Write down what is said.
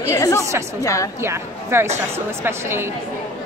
It is a stressful time. Yeah, very stressful, especially.